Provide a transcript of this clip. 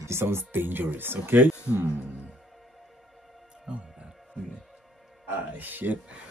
She sounds dangerous, okay? Oh, ah, shit.